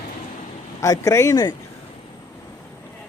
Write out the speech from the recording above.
அது கிரெயின்.